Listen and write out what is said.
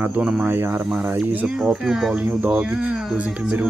A Dona Maiara Maraísa, Pop e o Bolinho Dog, dois em primeiro.